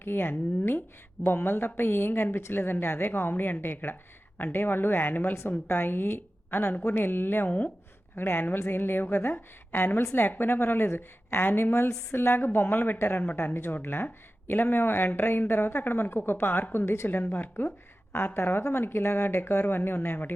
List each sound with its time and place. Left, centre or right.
0.0 s a woman's voice: left
17.2 s a woman's voice: left